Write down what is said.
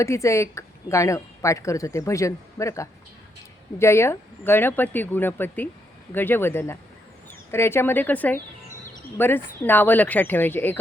गणपतीचं एक गाणं पाठ करत होते, भजन बरं का. जय गणपती गुणपती गजवदना. तर याच्यामध्ये कसं आहे, बरेच नावं लक्षात ठेवायचे. एका.